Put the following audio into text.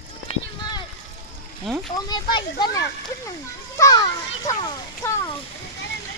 Oh, may pa gana.